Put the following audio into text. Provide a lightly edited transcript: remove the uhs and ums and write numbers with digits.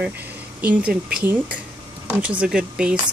Inked in pink, which is a good base.